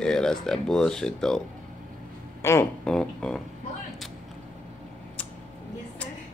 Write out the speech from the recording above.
Yeah, that's that bullshit though. Yes, sir.